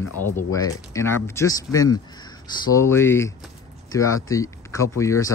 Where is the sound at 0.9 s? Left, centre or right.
Centre.